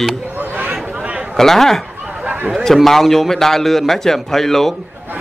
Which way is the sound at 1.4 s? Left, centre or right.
Centre.